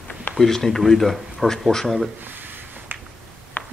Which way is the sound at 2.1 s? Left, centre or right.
Right.